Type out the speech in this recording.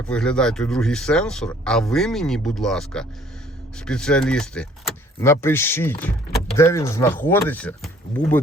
Виглядає той другий сенсор, а ви мені, будь ласка, спеціалісти, напишіть, де він знаходиться. Був би.